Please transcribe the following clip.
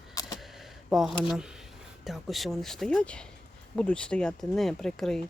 пагона. Так, ось вони стоять. Будуть стояти не прикриті.